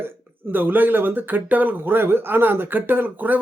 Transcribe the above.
இந்த உலகில் வந்து கெட்டவர்கள் குறைவு. ஆனால் அந்த கெட்டவர்கள் குறைவு.